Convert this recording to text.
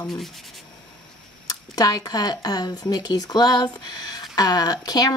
Die cut of Mickey's glove, camera.